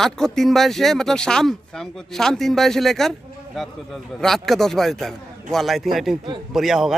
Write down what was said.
रात को 3 बजे से, मतलब शाम 3 बजे से लेकर रात को 10 बजे। रात का 10 बजे तक। वाह, लाइटिंग वाइटिंग बढ़िया होगा।